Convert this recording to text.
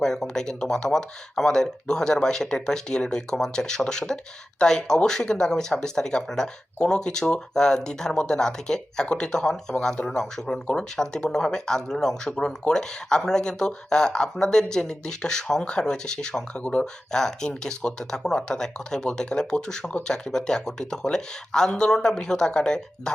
এরকমটাই কিন্তু মতামত আমাদের 2022-এর TET pass DElEd ঐক্যমঞ্চের সদস্যদের। তাই অবশ্যই কিন্তু আগামী 26 তারিখ আপনারা কোনো কিছু দ্বিধার মধ্যে না থেকে একত্রিত হন এবং আন্দোলনে অংশগ্রহণ করুন। শান্তিপূর্ণভাবে আন্দোলনে অংশগ্রহণ করে আপনারা কিন্তু আপনাদের যে নির্দিষ্ট সংখ্যা রয়েছে সেই সংখ্যাগুলোর ইনক্রিজ করতে থাকুন। অর্থাৎ এক কথায় বলতে গেলে প্রচুর সংখ্যক চাকরি প্রার্থী একত্রিত হলে আন্দোলনটা বৃহৎ আকারে।